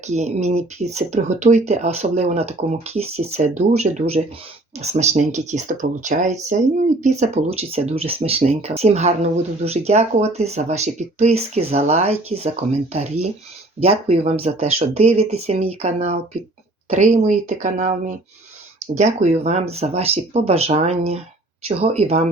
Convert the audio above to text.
Такі міні-піци приготуйте, а особливо на такому тісті це дуже-дуже смачненьке тісто виходить. Ну і піца получиться дуже смачненька. Всім гарно буду дуже дякувати за ваші підписки, за лайки, за коментарі. Дякую вам за те, що дивитеся мій канал, підтримуєте канал мій. Дякую вам за ваші побажання, чого і вам.